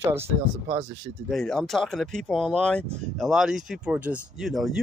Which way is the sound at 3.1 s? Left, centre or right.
Centre.